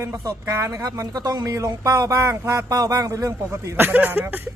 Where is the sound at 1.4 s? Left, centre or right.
Right.